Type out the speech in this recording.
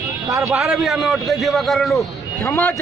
ତାର ବାହାରେ ବି ଆମେ ଅଟକେଇଥିବା କାରଣରୁ କ୍ଷମା।